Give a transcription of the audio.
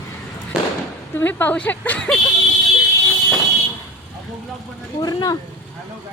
तुम्ही पाहू शकता पूर्ण.